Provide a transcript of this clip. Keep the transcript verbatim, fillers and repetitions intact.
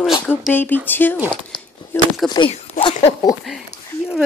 You're a good baby too. You're a good baby. Whoa. You're a